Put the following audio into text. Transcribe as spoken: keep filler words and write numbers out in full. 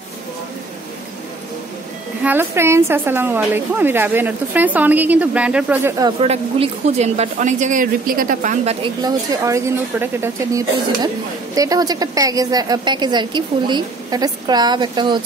Hello friends, আসসালামু আলাইকুম, আমি রাবেয়া। তো ফ্রেন্ডস, অনেকে কিন্তু ব্র্যান্ডের প্রোডাক্টগুলি খুঁজেন, বাট অনেক জায়গায় রিপ্লিকাটা পান, বাট এগুলো হচ্ছে অরিজিনাল প্রোডাক্ট। এটা হচ্ছে নিউট্রোজেনার। তো এটা হচ্ছে একটা প্যাকেজ প্যাকেজ আর কি, ফুললি একটা স্ক্রাব, একটা হচ্ছে।